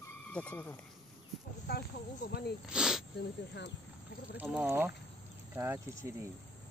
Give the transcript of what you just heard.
Omo ka chichiri.